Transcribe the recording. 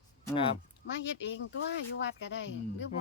ครับ มาเฮ็ดเองตัวอยู่วัดก็ได้หรือ